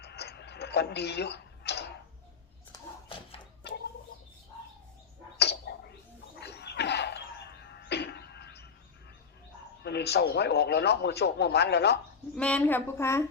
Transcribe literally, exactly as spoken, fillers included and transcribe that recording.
ฝันดีอยู่ มันนี้เศร้าหวยออกแล้วเนาะมือโชคมือมันแล้วเนาะ แม่นค่ะปู่คะ